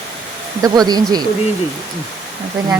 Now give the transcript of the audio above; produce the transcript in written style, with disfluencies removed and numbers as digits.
ഇത് പൊതിയും ചെയ്യും. പൊതിയും ചെയ്യും. അപ്പം.